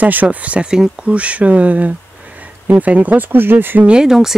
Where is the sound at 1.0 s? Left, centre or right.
Right.